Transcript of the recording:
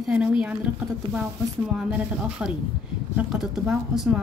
ثانوية عن رقة الطباع وحسن معاملة الآخرين. رقة الطباع وحسن.